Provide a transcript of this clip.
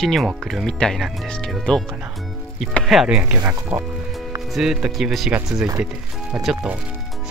にも来るみたいなんですけど、どうかな。いっぱいあるんやけどな、ここ。ずーっと木節が続いてて、まあ、ちょっと。